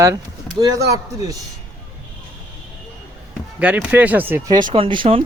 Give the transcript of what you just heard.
2038। গাড়ি ফ্রেশ আছে, fresh condition.